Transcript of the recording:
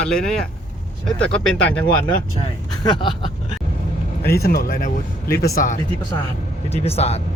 เลยนะเนี่ยเอ้ยแต่ก็เป็นต่างจังหวัดเนอะ ใช่ อันนี้ถนนอะไรนะวุฒิฤทธิประสาท ฤทธิประสาท ฤทธิประสาท